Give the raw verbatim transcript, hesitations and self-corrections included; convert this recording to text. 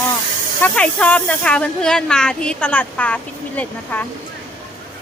ถ้าใครชอบนะคะเพื่อนๆมาที่ตลาดปลาฟิชวิลเลจนะคะ